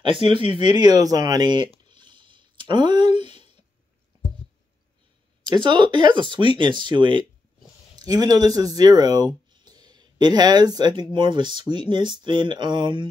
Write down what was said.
I've seen a few videos on it. It has a sweetness to it. Even though this is zero, it has, I think, more of a sweetness than